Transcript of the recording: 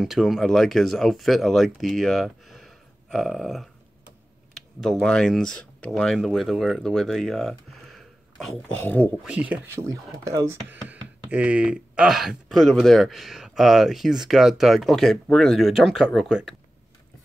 To him. I like his outfit. I like the lines, the way they oh, he actually has a put it over there. He's got, okay, we're gonna do a jump cut real quick.